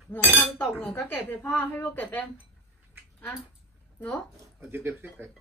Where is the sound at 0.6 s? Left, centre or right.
Centre.